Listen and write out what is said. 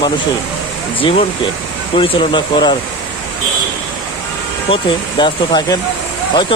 মানুষের জীবনকে পরিচালনা করার পথে ব্যস্ত থাকেন। হয়তো।